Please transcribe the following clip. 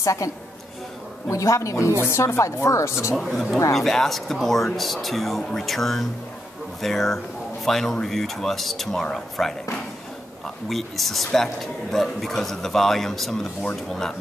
Second, well, you haven't even certified the first round. We've asked the boards to return their final review to us tomorrow, Friday. We suspect that because of the volume, some of the boards will not